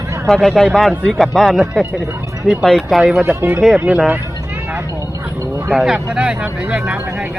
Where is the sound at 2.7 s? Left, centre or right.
Centre.